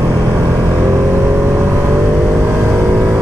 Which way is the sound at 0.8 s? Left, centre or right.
Right.